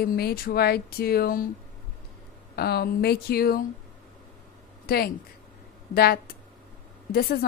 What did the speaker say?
May try to make you think that this is